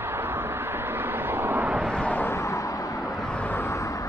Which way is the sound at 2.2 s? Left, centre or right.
Left.